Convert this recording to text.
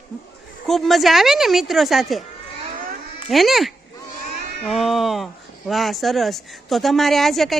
ખૂબ મજા આવે ને મિત્રો સાથે, હે ને? વાહ, સરસ. તો તમારે આજે કઈ